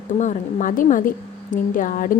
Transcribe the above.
പാത്തുമ്മ പറഞ്ഞു, മതി മതി നിന്റെ ആടും.